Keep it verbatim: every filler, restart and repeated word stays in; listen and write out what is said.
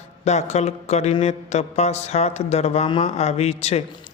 દાખલ કરીને તપાસ હાથ ધરવામાં આવી છે.